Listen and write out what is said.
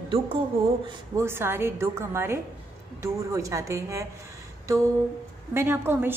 दुख हो वो सारे दुख हमारे दूर हो जाते हैं। तो मैंने आपको हमेशा।